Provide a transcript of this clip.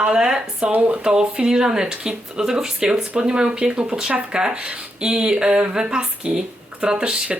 Ale są to filiżaneczki. Do tego wszystkiego te spodnie mają piękną podszewkę i wypaski, która też świetnie.